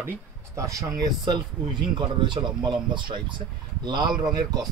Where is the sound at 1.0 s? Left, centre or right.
Right.